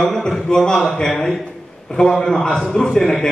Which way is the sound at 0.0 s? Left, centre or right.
Centre.